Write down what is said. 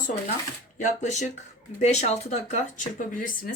Sonra yaklaşık 5-6 dakika çırpabilirsiniz.